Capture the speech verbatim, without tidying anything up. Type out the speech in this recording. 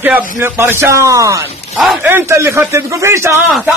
يا ابن طرشان. أه؟ انت اللي خدت القفيشه. آه.